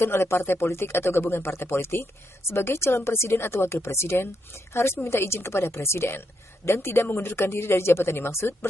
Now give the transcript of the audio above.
Oleh partai politik atau gabungan partai politik sebagai calon presiden atau wakil presiden harus meminta izin kepada presiden dan tidak mengundurkan diri dari jabatan dimaksud.